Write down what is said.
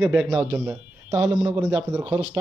Bag নেওয়ার জন্য। তাহলে মনে করেন যে আপনাদের খরচটা।